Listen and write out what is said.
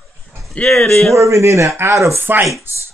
Yeah, it is. Swerving in and out of fights.